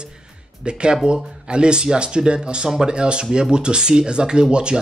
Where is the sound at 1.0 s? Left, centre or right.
Centre.